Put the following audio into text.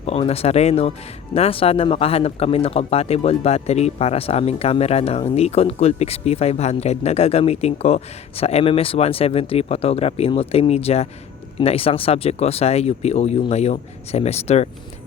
Poong Nazareno na sana makahanap kami ng compatible battery para sa aming camera ng Nikon Coolpix P500 na gagamitin ko sa MMS 173 Photography and Multimedia na isang subject ko sa UPOU ngayong semester.